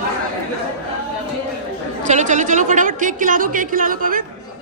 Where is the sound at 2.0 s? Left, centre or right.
Centre.